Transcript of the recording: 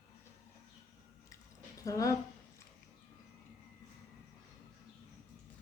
Sarap.